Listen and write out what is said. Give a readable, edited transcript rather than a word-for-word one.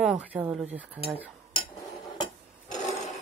Я вам хотела, люди, сказать.